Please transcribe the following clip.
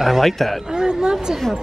I like that. I would love to have